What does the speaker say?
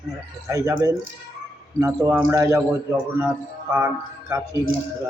আপনারা কোথায় যাবেন? না তো আমরা যাব জগন্নাথ পার্ক, কাশী, মথুরা।